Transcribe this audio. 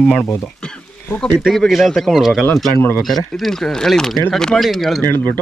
ಮಾಡ್ಬೋದು. ಇದು ತೆಗಿಬೇಕು, ಇದೆಲ್ಲ ತಕೊಂಡ್ಬಿಡ್ಬೇಕಲ್ಲ ಪ್ಲಾಂಟ್ ಮಾಡ್ಬೇಕಾದ್ರೆ. ಇದು ಹಿಂಗೆ ಎಳಿಬೋದು, ಕಟ್ ಮಾಡಿ ಹಿಂಗೆ ಎಳೆದು. ಎಳೆದ್ಬಿಟ್ಟು.